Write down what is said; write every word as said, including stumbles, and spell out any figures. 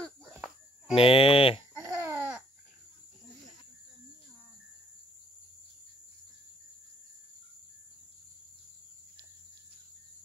Nè.